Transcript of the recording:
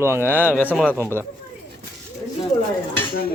சொல்லுவாங்க, விஷமில்லாத பாம்பு தான்.